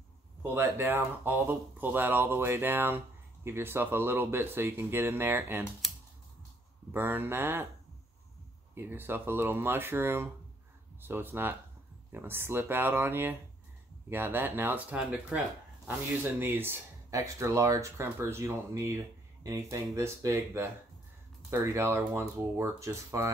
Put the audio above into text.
Pull that down, pull that all the way down. Give yourself a little bit so you can get in there and burn that. Give yourself a little mushroom so it's not gonna slip out on you. You got that. Now it's time to crimp. I'm using these extra large crimpers. You don't need anything this big. The $30 ones will work just fine.